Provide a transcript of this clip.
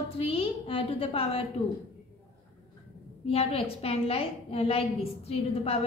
3 to the power 2. We have to expand like this, 3 to the power.